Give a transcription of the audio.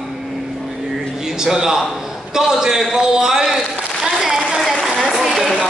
演出啦，多謝各位。多謝多謝陳老師。多謝。